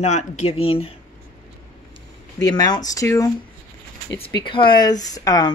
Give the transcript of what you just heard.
Not giving the amounts to. It's because